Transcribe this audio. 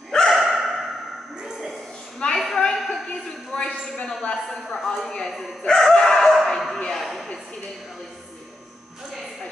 Where is it? My throwing cookies with Roy should have been a lesson for all you guys that it's a bad idea because he didn't really see it. Okay.